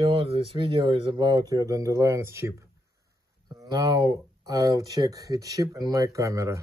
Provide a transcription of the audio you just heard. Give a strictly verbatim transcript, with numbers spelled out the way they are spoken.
This video is about your dandelion's chip. Now I'll check its chip in my camera.